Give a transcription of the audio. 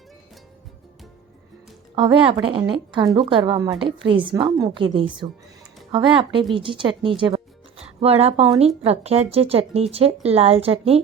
હવે આપણે એને ઠંડુ કરવા માટે ફ્રીઝમાં મૂકી દઈશું. હવે આપણે બીજી ચટણી, જે વડાપાઉંની પ્રખ્યાત જે ચટણી છે, લાલ ચટણી.